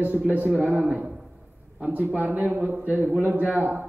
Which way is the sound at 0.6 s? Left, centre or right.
Right.